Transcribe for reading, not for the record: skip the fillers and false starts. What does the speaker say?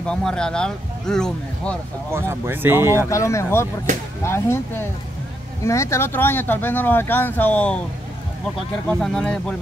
Vamos a regalar lo mejor. O sea, vamos a buscar lo mejor porque la gente, imagínate el otro año tal vez no los alcanza o por cualquier cosa no les volvemos.